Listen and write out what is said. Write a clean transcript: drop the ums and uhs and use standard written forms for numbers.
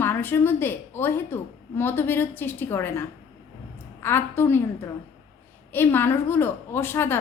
মানুষের মধ্যে অহেতুক মতবিরোধ সৃষ্টি করে না। আত্মনিয়ন্ত্রণ। এই মানুষগুলো অসাধারণ।